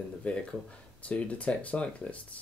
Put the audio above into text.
In the vehicle to detect cyclists.